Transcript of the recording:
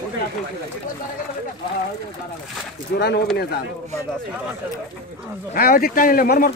জোরানো হবে না জাল। হ্যাঁ, ওই দিক টানিলে মরমর।